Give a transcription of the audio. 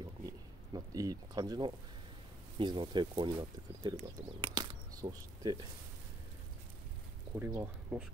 うになって、いい感じの水の抵抗になってくれてるなと思います。そしてこれはもし